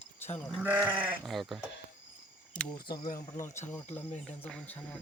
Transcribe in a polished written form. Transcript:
छान वाटलं. हा का? बोरचा व्यायाम पण छान वाटला, मेंढ्यांचा पण छान वाटला.